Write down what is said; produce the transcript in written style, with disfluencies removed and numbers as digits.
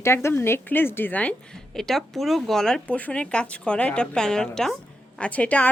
এটা একদম necklace design, এটা পুরো গলার পোষণে কাজ করা, এটা প্যানেলটা। আচ্ছা, এটা।